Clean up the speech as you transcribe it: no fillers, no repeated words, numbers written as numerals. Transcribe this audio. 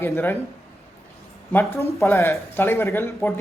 நாகேந்திரன் மற்றும் பல தலைவர்கள் போட்டி.